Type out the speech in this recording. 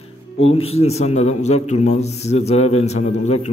Olumsuz insanlardan uzak durmanız, size zarar veren insanlardan uzak durmanız.